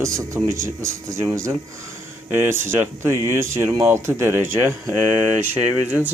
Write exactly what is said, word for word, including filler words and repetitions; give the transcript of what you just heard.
Isıtımcı, ısıtıcımızın e, sıcaklığı yüz yirmi altı derece. E, şeyimizin